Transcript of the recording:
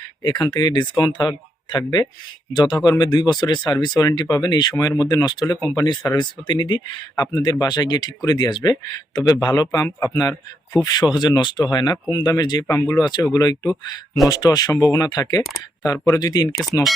এখান থেকে ডিসকাউন্ট থাকবে। যথাকর্মে 2 বছরের সার্ভিস ওয়ারেন্টি পাবেন। এই সময়ের মধ্যে নষ্ট হলে কোম্পানির সার্ভিস প্রতিনিধি আপনাদের বাসায় গিয়ে ঠিক করে দিয়ে আসবে। তবে ভালো পাম্প আপনার খুব সহজে নষ্ট হয় না। কম দামের যে পাম্পগুলো আছে ওগুলো একটু নষ্ট হওয়ার সম্ভাবনা থাকে। তারপরে যদি ইনকেস নষ্ট